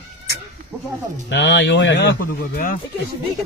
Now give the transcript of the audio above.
آ، یِہوٚے حظ۔ بیٛاکھ کوٚت گوٚو، بیٛاکھ؟